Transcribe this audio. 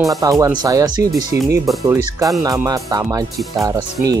Pengetahuan saya sih di sini bertuliskan nama Taman Citaresmi.